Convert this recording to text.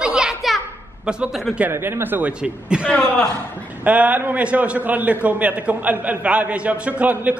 ضيعته. بس بطيح بالكنب يعني ما سويت شيء. اي والله. المهم يا شباب شكرا لكم، يعطيكم الف الف عافية يا شباب، شكرا لكم.